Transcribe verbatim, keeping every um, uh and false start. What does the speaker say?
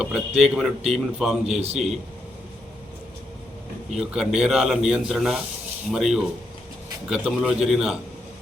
ప్రత్యేకమైన టీంని ఫామ్ చేసి ఈ యొక్క నేరాల నియంత్రణ మరియు గతంలో జరిగిన.